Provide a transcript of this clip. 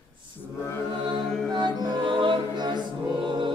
Sven.